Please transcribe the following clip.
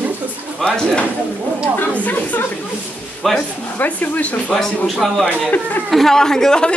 Вася? Вася? Вася вышел. Вася вышел, а Ваня? Главное.